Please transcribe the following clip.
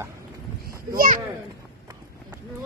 Yeah.